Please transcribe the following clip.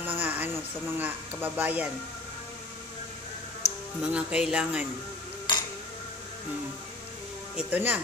Mga ano, sa mga kababayan. Mga kailangan. Ito na.